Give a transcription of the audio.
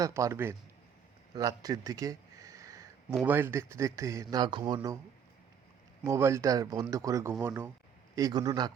পারবেন রাত্রের দিকে মোবাইল দেখতে দেখতে না ঘুমানো, মোবাইলটা বন্ধ করে ঘুমানো, এইগুলো না।